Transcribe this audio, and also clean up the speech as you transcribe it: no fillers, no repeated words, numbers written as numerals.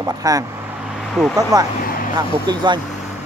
Mặt hàng, đủ các loại hạng mục kinh doanh.